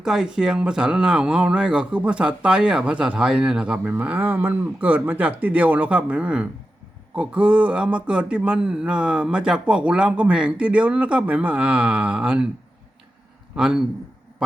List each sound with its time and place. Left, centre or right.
0.0 s speech: centre
13.6 s speech: centre